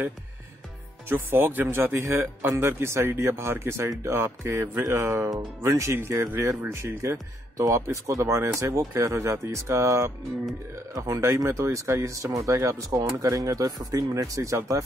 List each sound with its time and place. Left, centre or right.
1.0 s speech: right